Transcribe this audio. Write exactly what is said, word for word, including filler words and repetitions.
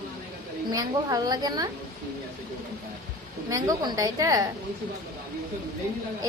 Mango ভালো লাগে না? ম্যাঙ্গো কোনটা এটা?